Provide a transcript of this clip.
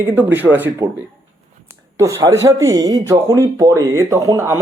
কিন্তু বৃষ রাশির পড়বে। তো সাড়ে সাতি যখনই পড়ে তখন।